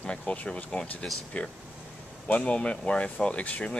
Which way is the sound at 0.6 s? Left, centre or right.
Centre.